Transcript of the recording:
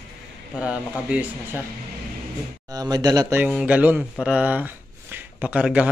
Para makabihis na siya. May dala tayong galon para pakargahan.